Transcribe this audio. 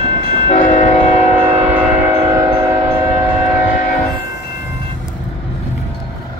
(no speech)